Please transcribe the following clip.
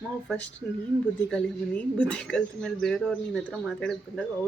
First ನೀನು ಬುದ್ಧಿ ಕಲಿಯಮ್ಮ. ನೀನು ಬುದ್ಧಿ ಕಲ್ತ ಮೇಲೆ ಬೇರೆಯವ್ರು ನಿನ್ನ ಹತ್ರ ಮಾತಾಡೋಕೆ ಬಂದಾಗ.